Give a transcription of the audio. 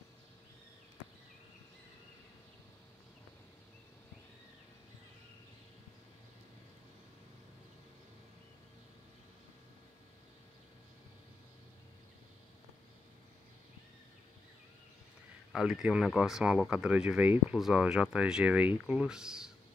Ali tem um negócio, uma locadora de veículos, ó, JG Veículos.